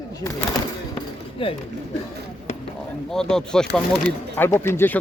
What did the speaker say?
Nie wiem. No coś pan mówi, albo 50.